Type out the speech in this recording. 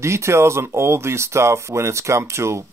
Details on all these stuff when it's come to